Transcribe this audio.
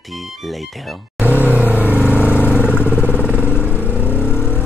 Later.